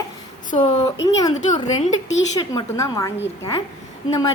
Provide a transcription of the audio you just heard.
So இங்கே வந்துட்டு ஒரு 2 டிஷர்ட் மட்டும்தான் வாங்கியிருக்கேன். இந்த மாதிரி.